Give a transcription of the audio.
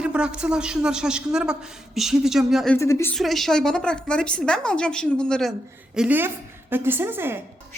Bıraktılar şunlar, şaşkınlara bak. Bir şey diyeceğim ya, evde de bir sürü eşyayı bana bıraktılar. Hepsini ben mi alacağım şimdi bunların? Elif, beklesenize.